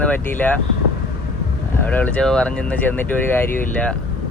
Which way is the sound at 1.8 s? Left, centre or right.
Centre.